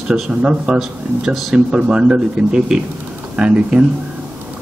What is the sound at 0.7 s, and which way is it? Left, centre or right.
Speech, centre.